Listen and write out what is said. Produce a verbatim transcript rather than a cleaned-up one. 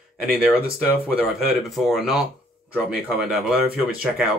Any of their other stuff, whether I've heard it before or not, drop me a comment down below. If you want me to check out